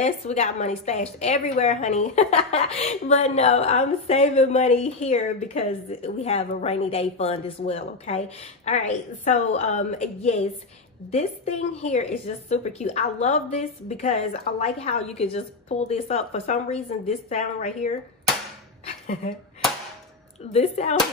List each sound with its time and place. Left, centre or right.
0.0 s a woman's voice: left
18.9 s a sound: left
20.5 s a woman's voice: left